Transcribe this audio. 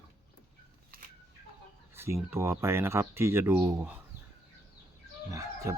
สิ่งต่อไปนะครับที่จะดู นะจะ